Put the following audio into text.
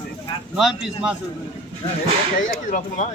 9 piece মাছ।